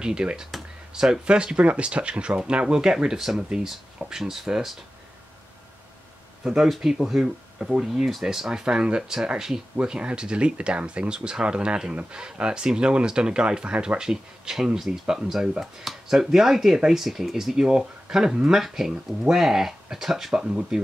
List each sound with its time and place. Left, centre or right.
0.0 s speech: centre
6.4 s speech: centre